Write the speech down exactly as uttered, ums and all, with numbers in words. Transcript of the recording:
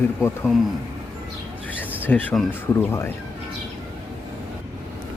প্রথম সেশন শুরু হয়।